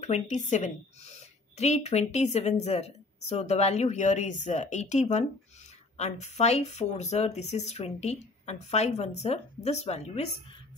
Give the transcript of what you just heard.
27. 3 27s are, so the value here is 81, and 5 4s are, this is 20, and 5 ones are, this value is